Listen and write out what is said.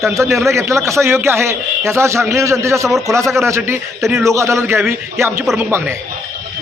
त्यांचा निर्णय घेतलेला कसा योग्य आहे याचा सांगली जनतेच्या समोर खुलासा करण्यासाठी त्यांनी लोक अदालत घ्यावी, ही आमची प्रमुख मागणी आहे.